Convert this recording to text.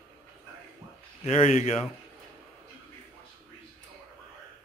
There you go.